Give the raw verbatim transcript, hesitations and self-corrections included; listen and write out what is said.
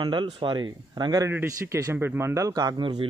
Mandal, sorry Rangareddy district, Keshampet mandal, Kaknoor village.